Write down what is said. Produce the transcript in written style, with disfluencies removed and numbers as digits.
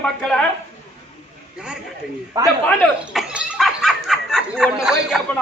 மக்களை இந்த பாண்டவர் உன்னை போய் கேட்பேன்.